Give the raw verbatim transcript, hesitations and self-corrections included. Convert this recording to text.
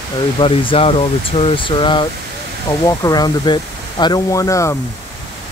Everybody's out, all the tourists are out. I'll walk around a bit. I don't want to um,